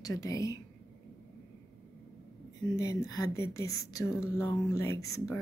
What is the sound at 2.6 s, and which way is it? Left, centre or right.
Speech, centre.